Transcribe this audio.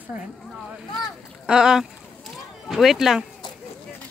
Oo. Wait lang.